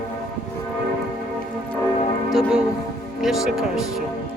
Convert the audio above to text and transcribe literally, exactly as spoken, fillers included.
Tu był pierwszy kościół.